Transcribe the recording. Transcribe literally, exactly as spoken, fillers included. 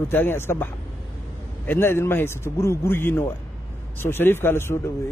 Taagan yahay, iska baxa, cidna idinma haysato, guriga gurigiina waa soo Shariifkaa la soo dhaweeyey.